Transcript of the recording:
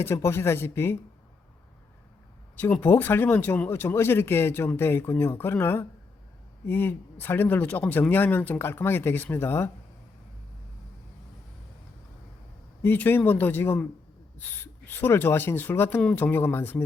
지금 보시다시피 지금 부엌 살림은 좀 어지럽게 좀 되어 있군요. 그러나 이 살림들도 조금 정리하면 좀 깔끔하게 되겠습니다. 이 주인분도 지금 술을 좋아하신 술 같은 종류가 많습니다.